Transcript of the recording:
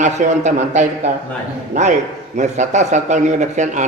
नाशवंत म्हणता येईल का? नाही. नाही. मग स्वतः स्वतः विलक्षण.